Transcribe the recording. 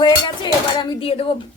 হয়ে গেছে, এবার আমি দিয়ে দেবো।